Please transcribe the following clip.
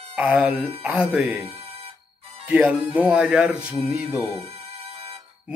Al ave que al no hallar su nido.